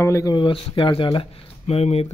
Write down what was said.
अस्सलाम वालेकुम व्यूअर्स, क्या हाल चाल है? मैं उम्मीद।